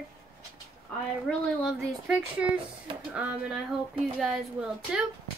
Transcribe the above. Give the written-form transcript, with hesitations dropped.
I really love these pictures, and I hope you guys will too.